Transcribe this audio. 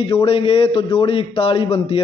जोड़ेंगे तो जोड़ी 41 बनती है।